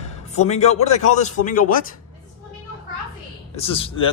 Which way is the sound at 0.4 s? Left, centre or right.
Left.